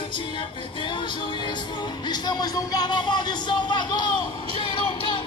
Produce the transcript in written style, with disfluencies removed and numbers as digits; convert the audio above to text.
Estamos no Carnaval de Salvador.